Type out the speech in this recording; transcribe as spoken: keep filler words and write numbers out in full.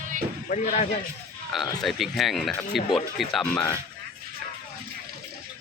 วันนี้ก็ได้เพื่อน อ่าใส่พริกแห้งนะครับ ที่บดที่ตำมา